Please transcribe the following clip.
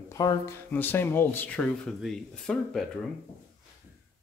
Park. And the same holds true for the third bedroom.